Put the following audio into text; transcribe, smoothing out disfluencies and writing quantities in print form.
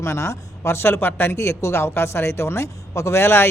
వర్షాలు పడటానికి ఎక్కువగా అవకాశాలు అయితే ఉన్నాయి. ఒకవేళ